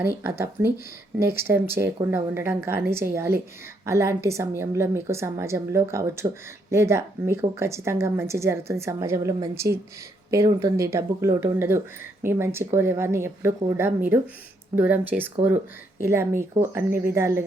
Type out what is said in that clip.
ఆ తప్పుని next time చేయకుండా ఉండడం కానీ చేయాలి. అలాంటి సమయంలో మీకు సమాజంలో కావచ్చు, లేదా మీకు ఖచ్చితంగా మంచి జరుగుతుంది. సమాజంలో మంచి పేరు ఉంటుంది, డబ్బుకు లోటు ఉండదు. మీ మంచి కోరేవారిని ఎప్పుడు కూడా మీరు దూరం చేసుకోరు. ఇలా మీకు అన్ని విధాలుగా.